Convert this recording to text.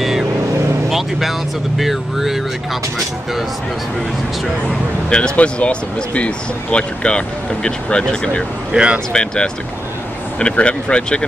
The malty balance of the beer really, really complemented those foods extremely well. Yeah, this place is awesome. This piece, Electric Cock. Come get your fried chicken here. Yeah. It's fantastic. And if you're having fried chicken,